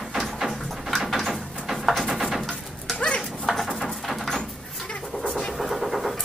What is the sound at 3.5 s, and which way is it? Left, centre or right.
Bird, centre.